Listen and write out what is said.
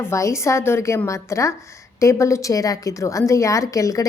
ವಯಸ್ಸಾದವ್ರಿಗೆ ಮಾತ್ರ table chair ಹಾಕಿದ್ರು. ಅಂದರೆ ಯಾರು ಕೆಳಗಡೆ.